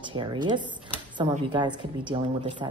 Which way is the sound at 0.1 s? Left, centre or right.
Centre.